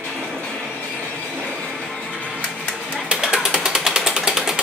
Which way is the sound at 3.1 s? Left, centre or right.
Centre.